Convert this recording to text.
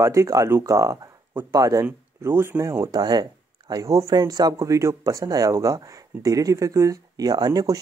सर्वाधिक आलू का उत्पादन रूस में होता है। I hope friends आपको वीडियो पसंद आया होगा। डेली रिव्यू या अन्य क्वेश्चन।